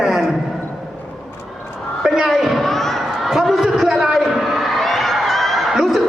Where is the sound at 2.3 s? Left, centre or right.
Centre.